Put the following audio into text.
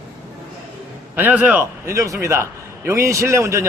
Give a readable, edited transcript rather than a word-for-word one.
안녕하세요, 윤정수입니다. 용인 실내 운전.